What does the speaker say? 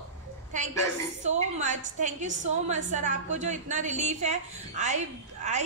Thank you so much, thank you so much sir, आपको जो इतना रिलीफ है, आई।